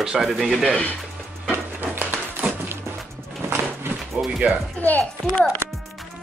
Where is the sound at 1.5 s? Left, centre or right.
Right.